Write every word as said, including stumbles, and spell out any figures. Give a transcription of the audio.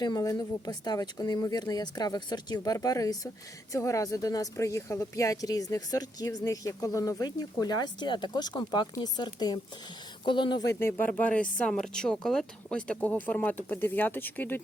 Отримали нову поставочку неймовірно яскравих сортів барбарису. Цього разу до нас приїхало п'ять різних сортів. З них є колоновидні, кулясті, а також компактні сорти. Колоновидний барбарис Summer Chocolate. Ось такого формату по дев'яточки йдуть.